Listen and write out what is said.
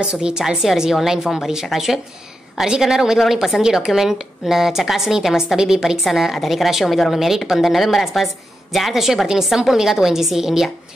સુધી ચાલશે અરજી. ઓનલાઈન ફોર્મ ભરી શકાશે. અરજી કરનાર ઉમેદવારોની પસંદગી ડોક્યુમેન્ટ ચકાસણી તેમજ તબીબી પરીક્ષાના આધારે કરાશે. ઉમેદવારોનું મેરિટ 15 નવેમ્બર આસપાસ જાહેર થશે. ભરતીની સંપૂર્ણ વિગત ઓએનજીસી ઇન્ડિયા.